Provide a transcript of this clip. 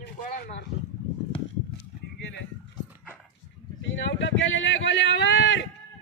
कोणाला मारतो? तीन आउट ऑफ गेलेले गोल्यावर.